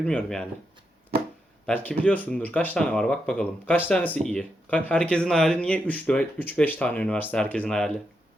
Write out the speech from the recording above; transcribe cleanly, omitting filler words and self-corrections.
Bilmiyorum yani. Belki biliyorsundur. Kaç tane var bak bakalım. Kaç tanesi iyi? Herkesin hayali niye 3-5 tane üniversite herkesin hayali?